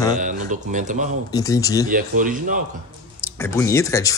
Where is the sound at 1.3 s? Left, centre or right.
Centre.